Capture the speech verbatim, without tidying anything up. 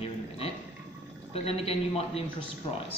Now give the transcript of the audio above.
Here in a minute, but then again you might be in for a surprise.